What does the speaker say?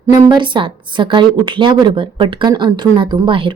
Number 7, सकाळी उठल्याबरोबर पटकन अंथरुणातून बाहेर.